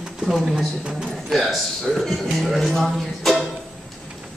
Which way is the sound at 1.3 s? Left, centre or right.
Centre.